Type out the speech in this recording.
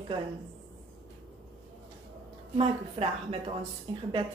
Mag ik u vragen met ons in gebed.